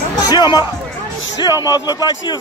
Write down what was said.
She almost looked like she was.